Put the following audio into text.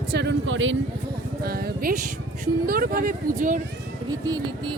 উচ্চারণ করেন। বেশ সুন্দরভাবে পুজোর রীতিনীতি।